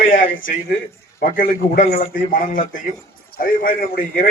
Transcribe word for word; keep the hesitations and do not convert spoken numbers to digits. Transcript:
செய்து மக்களுக்கு உடல் நலத்தையும் மனநலத்தையும் அதே மாதிரி நம்முடைய இறை.